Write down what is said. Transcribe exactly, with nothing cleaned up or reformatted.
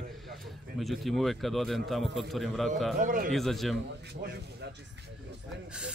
Međutim, uvek kad odem tamo, kad otvorim vrata, izađem.